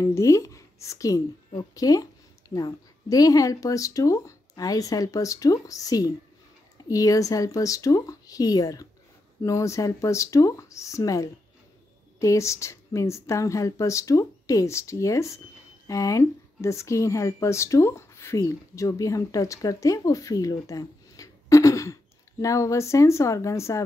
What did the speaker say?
The skin. Okay, now they help us to, eyes help us to see, ears help us to hear, nose help us to smell, taste means tongue help us to taste, yes, and the skin help us to feel. जो भी हम touch करते हैं वो feel होता है। Now our sense organs are